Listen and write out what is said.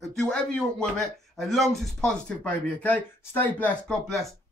Do whatever you want with it, as long as it's positive, baby, okay? Stay blessed. God bless.